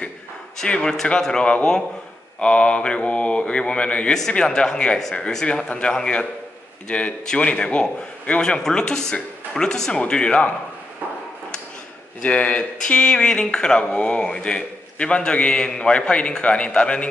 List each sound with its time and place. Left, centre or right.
0.7 s a man's voice: centre
12.2 s a man's voice: left
13.8 s a man's voice: left